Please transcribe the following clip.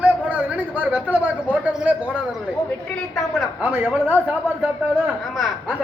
போடாதவங்க பாரு, வெத்தலை பாக்கு போட்டவங்களே போடாதவங்களே. ஓ, வெற்றிலை தாம்பூலம். ஆமா, எவ்வளவுதான் சாப்பாடு சாப்பிட்டாலும் ஆமா. அந்த